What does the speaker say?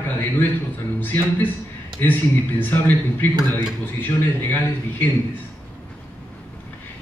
De nuestros anunciantes, es indispensable cumplir con las disposiciones legales vigentes.